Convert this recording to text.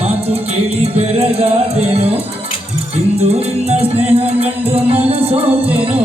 ಮಾತು ಕೇಳಿ ಬೆರಗಾದೆನು, ಇಂದು ನಿನ್ನ ಸ್ನೇಹ ಕಂಡು ಮನಸೋತೆನು.